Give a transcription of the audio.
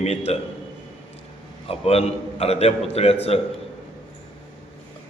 निमित्त आपण अर्ध्या पुतळ्याचं.